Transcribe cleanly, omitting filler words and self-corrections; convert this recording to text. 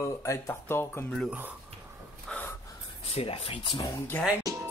Être en retard comme là. C'est la fin du monde, gang!